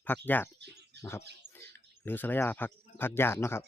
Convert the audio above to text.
พักญาตินะครับ หรือศาลายาพักญาติเนาะครับ